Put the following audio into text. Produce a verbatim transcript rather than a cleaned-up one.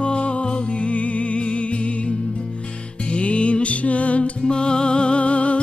Calling, ancient mother.